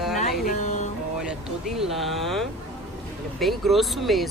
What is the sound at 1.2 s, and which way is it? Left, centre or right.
Speech, centre.